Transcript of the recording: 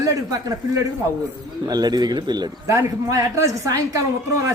మల్లెడుగు పక్కన పిల్లడుగు మా ఊరు. మల్లడి దగ్గర పిల్లడు. దానికి మా అడ్రస్కి సాయంకాలం ఉత్తరం.